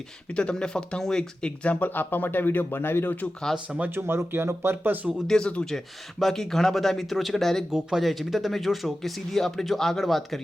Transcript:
મિત્રો, તમને ફક્ત હું એક એક્ઝામ્પલ આપવા માટે આ વિડીયો બનાવી રહ્યો છું. ખાસ સમજજો મારું કહેવાનો પર્પઝ શું, ઉદ્દેશ શું છે. બાકી ઘણા બધા મિત્રો છે કે ડાયરેક્ટ ગોખવા જાય છે. મિત્રો, તમે જોશો કે સીધી આપણે જો આગળ વાત કરીએ.